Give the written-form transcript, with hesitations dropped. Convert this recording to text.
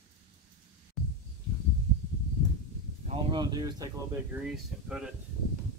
All I'm going to do is take a little bit of grease and put it